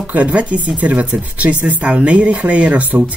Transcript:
Rok 2023 se stal nejrychleji rostoucím.